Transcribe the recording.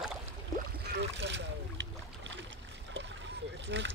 So it's not.